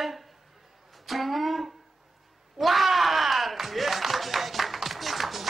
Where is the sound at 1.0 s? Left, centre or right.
Centre.